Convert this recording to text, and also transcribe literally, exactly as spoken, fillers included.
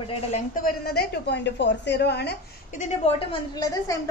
ദുപ്പട്ടയുടെ ലെങ്ത് വരുന്നത് two point four zero ആണ്. ഇതിന്റെ ബോട്ടം വന്നിട്ടുള്ളത് സെയിം.